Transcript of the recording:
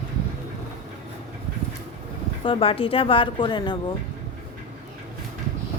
এরপর বাটিটা বার করে নেব।